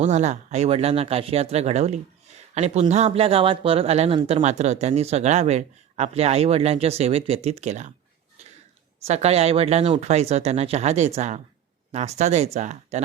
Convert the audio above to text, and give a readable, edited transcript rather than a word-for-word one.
आला. आईवडिलांना काशीयात्रा घडवली आणि पुन्हा आपल्या गावात परत आल्यानंतर मात्र त्यांनी सगळा वेळ आपल्या आईवडिलांच्या सेवेत व्यतीत केला. सकाळी आईवडिलांना उठवायचं, त्यांना चहा द्यायचा, नाश्ता द्यायचा, त्यांना.